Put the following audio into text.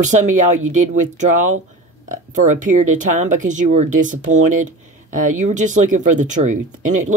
For some of y'all, you did withdraw for a period of time because you were disappointed. You were just looking for the truth. And it